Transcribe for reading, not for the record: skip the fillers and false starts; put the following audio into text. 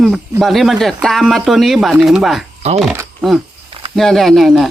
บัดนี้มันจะตามมาตัวนี้บัดนี้เห็นป่ะ เอ้า เนี่ย